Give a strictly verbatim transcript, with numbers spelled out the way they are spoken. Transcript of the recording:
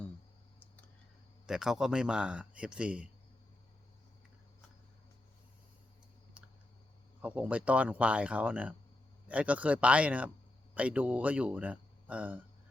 แต่เขาก็ไม่มา FC เขาคงไปต้อนควายเขานะ ไอ้ก็เคยไปนะครับ ไปดูเขาอยู่นะเออ